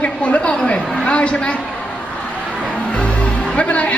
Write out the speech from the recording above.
ก็บหมดหรือเปล่าเอ่ยได้ใช่ไหม ไม่เป็นไร。